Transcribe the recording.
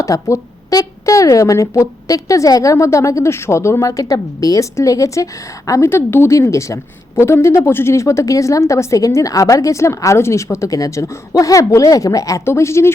কথা, প্রত্যেকটা জায়গার মধ্যে আমার কিন্তু সদর মার্কেটটা বেস্ট লেগেছে। আমি তো দুদিন গেছিলাম। প্রথম দিন তো প্রচুর জিনিসপত্র কিনেছিলাম, তারপর সেকেন্ড দিন আবার গেছিলাম আরও জিনিসপত্র কেনার জন্য। ও হ্যাঁ, বলে রাখি, আমরা এত বেশি জিনিস।